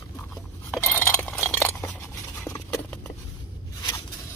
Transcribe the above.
(no speech)